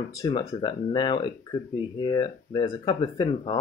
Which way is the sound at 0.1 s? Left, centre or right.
Centre.